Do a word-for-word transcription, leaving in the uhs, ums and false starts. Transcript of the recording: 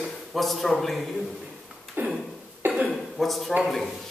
What's troubling you? What's troubling?